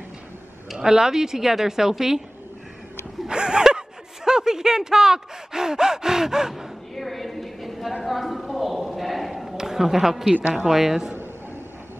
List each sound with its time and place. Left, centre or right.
0.7 s speech: centre
3.3 s speech: centre
7.0 s a sound: centre
9.6 s a man's voice: centre